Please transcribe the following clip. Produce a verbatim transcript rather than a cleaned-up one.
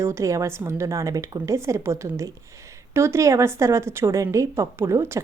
Two three hours ముందు నానబెట్టుకుంటే సరిపోతుంది. Two three hours తర్వాత చూడండి, పప్పులు.